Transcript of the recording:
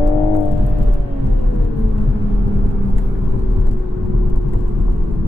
(no speech)